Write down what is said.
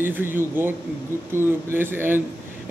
If you go to a place and